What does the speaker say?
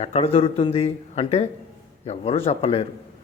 ఎక్కడ దొరుకుతుంది అంటే ఎవ్వరూ చెప్పలేరు.